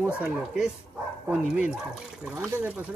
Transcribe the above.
A lo que es condimento. Pero antes de pasar